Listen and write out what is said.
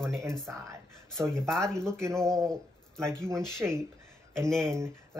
On the inside. So your body looking all like you in shape, and then